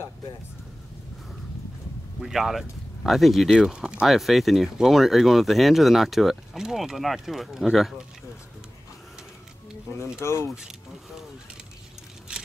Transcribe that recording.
We got it. I think you do. I have faith in you. What one are you going with, the hinge or the Noctuid? I'm going with the Noctuid. Okay. On them toes.